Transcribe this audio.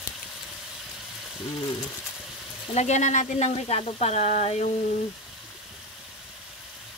Lagyan na natin ng rekado para yung